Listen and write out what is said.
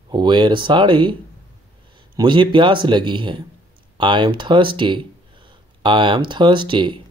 Wear sari. मुझे प्यास लगी है। I am thirsty. I am thirsty.